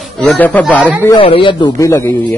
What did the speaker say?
ये देखो, बारिश भी हो रही है, धूप भी लगी हुई है।